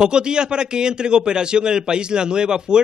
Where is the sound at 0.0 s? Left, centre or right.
Right.